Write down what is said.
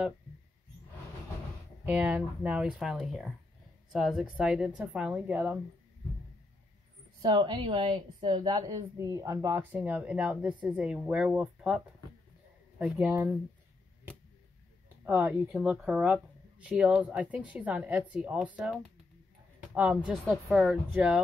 And now he's finally here. So I was excited to finally get him. So anyway, so that is the unboxing of, and now this is a Werewolfpup. Again, you can look her up. She also, I think she's on Etsy also. Just look for Jo.